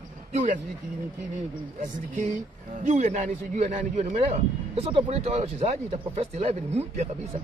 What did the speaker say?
Juu ya Aziz Ki, juu ya nani, si juu ya nani, juu ya, umeelewa? Sasa utapoleta wale wachezaji itakuwa first 11 mpya kabisa.